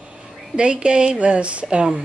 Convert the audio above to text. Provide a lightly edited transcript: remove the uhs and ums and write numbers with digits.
They gave us